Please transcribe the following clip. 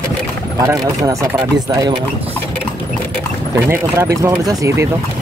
Parang nasa province tayo mga lods. Pero hindi ito province mga lods, city ito.